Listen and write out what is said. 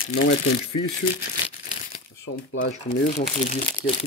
Não é tão difícil. É só um plástico mesmo. Acredito que aqui.